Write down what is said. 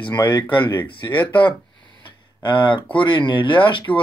Из моей коллекции. Это куриные ляжки.